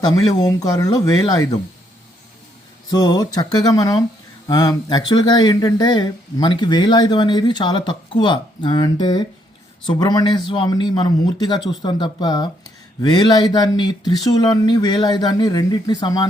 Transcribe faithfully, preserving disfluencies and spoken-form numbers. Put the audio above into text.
తమిళ ఓంకారంలో Velayudham. So చక్కగా మనం యాక్చువల్గా ఏంటంటే మనకి వేలాయుధం అనేది చాలా తక్కువ. ఆ, అంటే సుబ్రహ్మణ్య స్వామిని మనం మూర్తిగా చూస్తాం తప్ప వేలాయుధాన్ని, త్రిశూలాన్ని, వేలాయుధాన్ని రెండింటిని సమానం.